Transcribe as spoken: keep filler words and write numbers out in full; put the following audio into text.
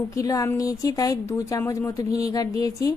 দু কিলো আম নিয়েছি, তাই দু চামচ মতো ভিনিগার দিয়েছি।